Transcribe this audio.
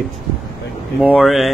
More.